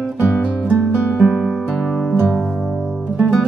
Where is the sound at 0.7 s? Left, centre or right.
Centre.